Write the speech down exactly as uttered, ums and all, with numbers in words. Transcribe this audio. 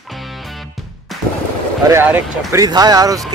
अरे यार एक छपरी था यार उसके।